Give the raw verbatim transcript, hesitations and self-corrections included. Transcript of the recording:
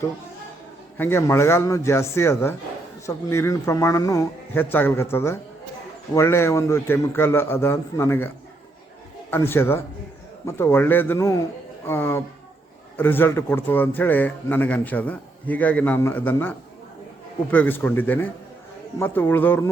ಹಾಗೆ ಮಳೆಗಾಲನೂ ಜಾಸ್ತಿ ಅದ, ಸ್ವಲ್ಪ ನೀರಿನ ಪ್ರಮಾಣವೂ ಹೆಚ್ಚಾಗ್ಲಿಕತ್ತದ. ಒಳ್ಳೆಯ ಒಂದು ಕೆಮಿಕಲ್ ಅದ ಅಂತ ನನಗೆ ಅನ್ಸ್ಯದ ಮತ್ತು ಒಳ್ಳೆಯದೂ ರಿಸಲ್ಟ್ ಕೊಡ್ತದೆ ಅಂಥೇಳಿ ನನಗೆ ಅನ್ಸ್ಯದ. ಹೀಗಾಗಿ ನಾನು ಅದನ್ನು ಉಪಯೋಗಿಸ್ಕೊಂಡಿದ್ದೇನೆ ಮತ್ತು ಉಳ್ದವ್ರೂ.